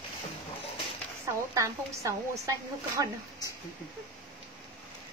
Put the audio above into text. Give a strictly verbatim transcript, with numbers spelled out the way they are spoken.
sáu tám không sáu màu xanh không còn đâu.